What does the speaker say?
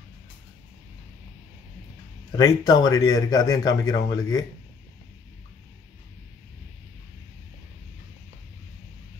ரைத்தாவும் ரெடியாக இருக்குது, அதையும் காமிக்கிறேன் உங்களுக்கு.